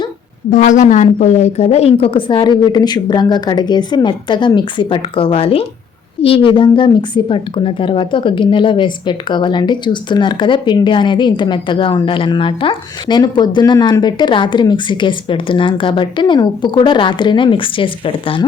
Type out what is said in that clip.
బాగా నానిపోయాయి కదా, ఇంకొకసారి వీటిని శుభ్రంగా కడిగేసి మెత్తగా మిక్సీ పట్టుకోవాలి. ఈ విధంగా మిక్సీ పట్టుకున్న తర్వాత ఒక గిన్నెలో వేసి పెట్టుకోవాలండి. చూస్తున్నారు కదా, పిండి అనేది ఇంత మెత్తగా ఉండాలన్నమాట. నేను పొద్దున్న నానబెట్టి రాత్రి మిక్సీకి వేసి పెడుతున్నాను కాబట్టి నేను ఉప్పు కూడా రాత్రినే మిక్స్ చేసి పెడతాను.